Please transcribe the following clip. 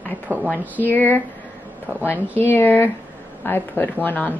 I put one here, put one here, I put one on